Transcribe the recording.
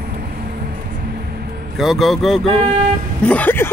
Go, go, go, go.